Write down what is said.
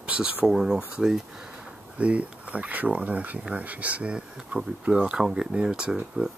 Has fallen off the actual, I don't know if you can actually see it, it's probably blur, I can't get nearer to it, but.